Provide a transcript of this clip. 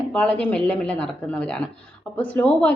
വളരെ മെല്ലെ മെല്ലെ നടക്കുന്നവരാണ്. അപ്പോൾ സ്ലോ.